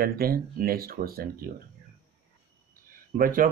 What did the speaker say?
चलते हैं next question की ओर। बच्चों।